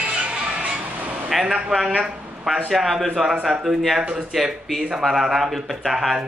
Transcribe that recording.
Enak banget. Pasha ngambil suara satunya, terus Cepi sama Rara ambil pecahan.